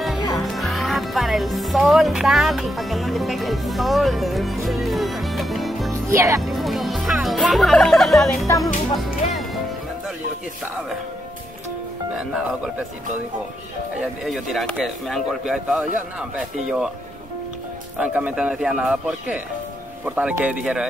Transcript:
Ah, para el sol, David, para que no le pegue el sol. Y el Julio mojado. Vamos a ver dónde lo aventamos un basurero. Me han dolido, quién sabe. Me han dado golpecitos, dijo. Ellos dirán que me han golpeado y todo. Yo no, hombre, si yo francamente no decía nada. ¿Por qué? Por tal que dijera.